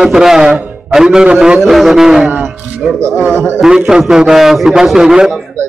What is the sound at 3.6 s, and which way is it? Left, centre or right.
A man's voice, centre.